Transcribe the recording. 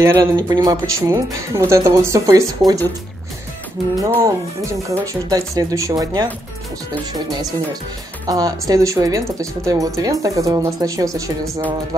Я реально не понимаю, почему вот это вот все происходит. Но будем, короче, ждать следующего дня. Фу, следующего дня, извиняюсь. Следующего ивента, то есть вот этого вот ивента, который у нас начнется через 2